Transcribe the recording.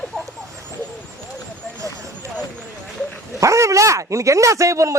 வணக்கம், இன்னைக்கு என்ன செய்ய போறோம்?